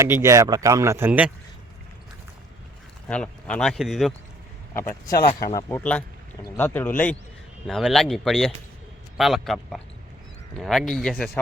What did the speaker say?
લાગી જાય આપણા કામના ધંધે. હાલો, આ નાખી દીધું આપણે ચલાખાના પોટલા અને દાંતેડું લઈ અને હવે લાગી પડીએ પાલક કાપવા. અને વાગી ગયા છે.